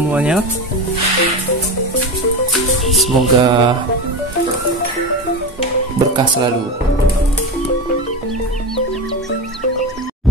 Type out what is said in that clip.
Semuanya. Semoga berkah selalu.